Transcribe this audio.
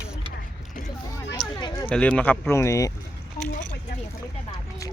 อย่าลืมนะครับพรุ่งนี้